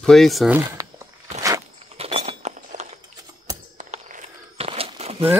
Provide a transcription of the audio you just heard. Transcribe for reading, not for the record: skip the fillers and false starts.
Place in.